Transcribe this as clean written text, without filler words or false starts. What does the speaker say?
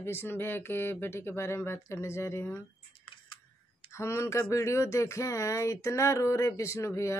विष्णु भैया के बेटी के बारे में बात करने जा रही हूँ। हम उनका वीडियो देखे हैं, इतना रो रहे विष्णु भैया।